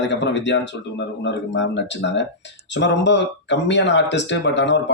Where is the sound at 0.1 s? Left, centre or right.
Left.